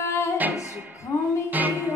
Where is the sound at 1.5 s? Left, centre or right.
Right.